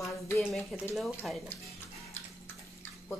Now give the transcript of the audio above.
মাছ দিয়ে মেখে দিলেও খায় না।